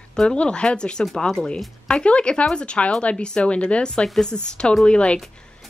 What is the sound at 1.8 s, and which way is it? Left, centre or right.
Speech, left.